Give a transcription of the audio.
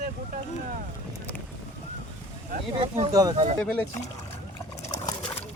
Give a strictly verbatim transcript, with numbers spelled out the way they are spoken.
নেবে তুলতে হবে তাহলে। ফেলেছি।